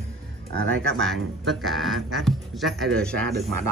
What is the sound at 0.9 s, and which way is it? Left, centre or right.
Speech, centre.